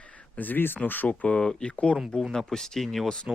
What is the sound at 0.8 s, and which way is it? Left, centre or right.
Speech, left.